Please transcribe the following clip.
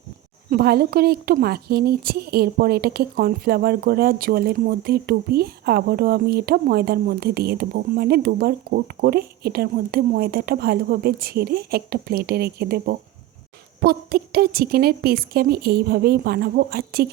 ভালো করে একটু মাখিয়ে নিচ্ছি। এরপর এটাকে কর্নফ্লাওয়ার গোড়া জলের মধ্যে ডুবিয়ে আবারও আমি এটা ময়দার মধ্যে দিয়ে দেবো। মানে দুবার কোট করে এটার মধ্যে ময়দাটা ভালোভাবে ঝেড়ে একটা প্লেটে রেখে দেবো। প্রত্যেকটা চিকেনের পিসকে আমি এইভাবেই বানাবো। আর চিকেন।